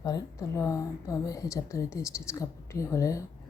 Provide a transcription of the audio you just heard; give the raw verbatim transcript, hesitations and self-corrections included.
পারেন। তাহলে তবে হিজাব তৈরিতে স্টিচ কাপড়টি হলে।